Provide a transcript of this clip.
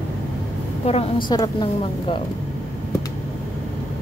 Parang ang sarap ng mangga, oh.